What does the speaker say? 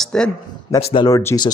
That's the Lord Jesus.